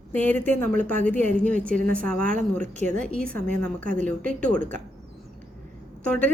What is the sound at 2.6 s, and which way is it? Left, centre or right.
Speech, right.